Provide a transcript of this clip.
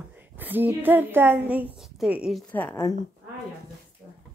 Sieht er, da Licht ist an. Ah ja, das da.